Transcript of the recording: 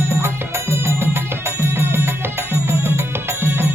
அக்கரூபமாயவன்.